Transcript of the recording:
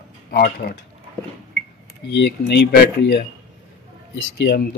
88। ये एक नई बैटरी है, इसकी हम।